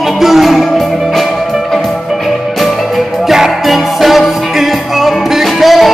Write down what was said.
Do? Got themselves in a pickle.